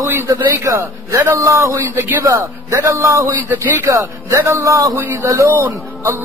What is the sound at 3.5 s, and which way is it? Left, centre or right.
Speech, right.